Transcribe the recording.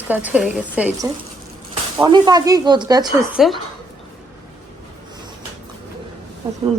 গাছ হয়ে গেছে, এই যে অনেক আগেই গোছ গাছ হয়েছে, এখন।